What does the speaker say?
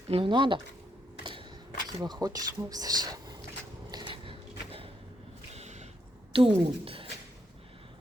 Ну, надо. Хіба хочеш, мусиш. Тут.